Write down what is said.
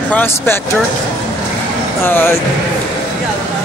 Prospector.